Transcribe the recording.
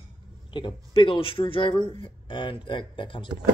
Take a big old screwdriver, and that comes in.